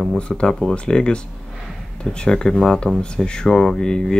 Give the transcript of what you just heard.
Mūsų tepalo slėgis. Tai čia, kaip matom, jisai šiuo į